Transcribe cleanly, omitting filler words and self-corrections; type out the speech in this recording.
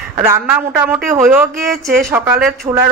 রান্না মোটামুটি হয়েও গিয়েছে। সকালের ছোলা।